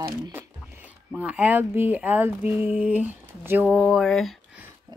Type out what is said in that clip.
Mga LV, LV, Dior.